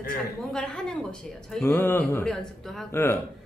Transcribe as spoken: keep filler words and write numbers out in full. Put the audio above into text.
참 뭔가를 하는 곳이에요. 저희는 어, 이제 노래 연습도 하고 예.